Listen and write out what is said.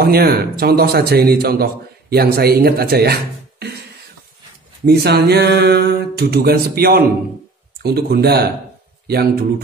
Contoh saja ini, contoh yang saya ingat aja ya. Misalnya dudukan spion untuk Honda yang dulu.